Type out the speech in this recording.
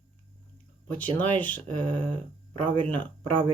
Починаєш правильно.